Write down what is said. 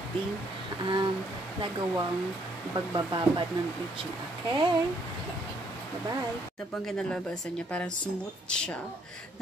Ating nagawang pagbababad ng bleaching. Okay? Bye-bye. Ito po ang kinalabasan niya. Parang smooth siya.